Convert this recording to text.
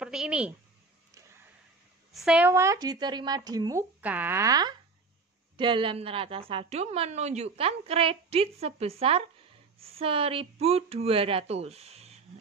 Seperti ini. Sewa diterima di muka dalam neraca saldo menunjukkan kredit sebesar 1.200.